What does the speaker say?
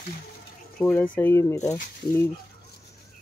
थोड़ा सा ये मेरा लीव।